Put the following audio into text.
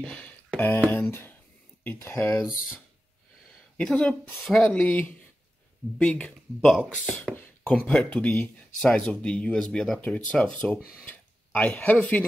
And it has a fairly big box compared to the size of the USB adapter itself. So I have a feeling